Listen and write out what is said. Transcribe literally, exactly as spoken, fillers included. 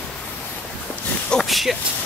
Oh shit!